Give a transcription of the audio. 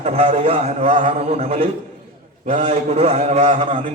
భార్య, ఆయన వాహనము నెమలి. వినాయకుడు ఆయన వాహనం.